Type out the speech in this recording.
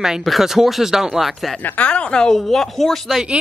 Because horses don't like that. Now, I don't know what horse they